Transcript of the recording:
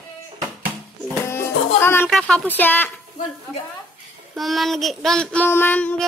Oh, Minecraft hapus ya. Mau main.